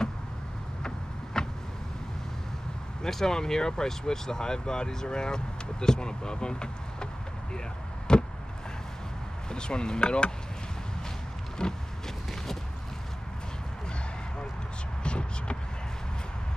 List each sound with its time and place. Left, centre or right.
0.8 s a sound: centre
3.0 s speech: centre
8.1 s vehicle: left
9.5 s speech: left
11.6 s speech: left
15.0 s a sound: left